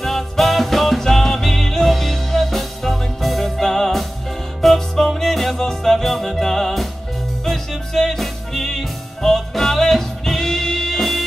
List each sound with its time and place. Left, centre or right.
0.0 s music: centre